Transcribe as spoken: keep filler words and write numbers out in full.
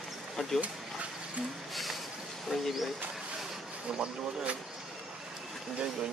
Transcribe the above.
អត់យល់នឹងនិយាយពីអី? ខ្ញុំអត់យល់ទេនិយាយ។